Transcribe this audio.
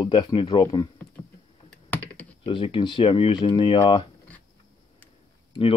Definitely drop them. So as you can see, I'm using the needle.